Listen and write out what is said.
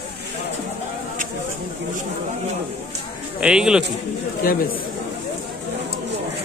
এইগুলো কি? ক্যাবেজ।